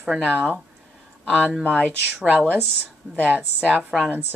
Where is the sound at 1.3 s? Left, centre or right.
Right.